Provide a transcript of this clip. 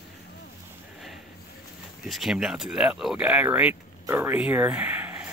Just came down through that little guy right over here.